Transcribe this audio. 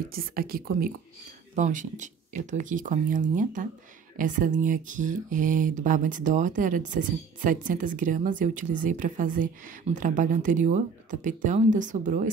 Aqui comigo. Bom, gente, eu tô aqui com a minha linha, tá? Essa linha aqui é do Barbante Dorta, era de 700 gramas, eu utilizei pra fazer um trabalho anterior, o tapetão ainda sobrou.